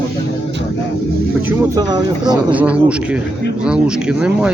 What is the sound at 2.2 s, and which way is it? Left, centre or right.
Speech, centre.